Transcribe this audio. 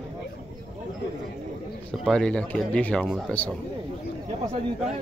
Esse aparelho aqui é de Djalma, pessoal.